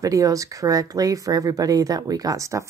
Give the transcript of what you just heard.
Videos correctly for everybody that we got stuff.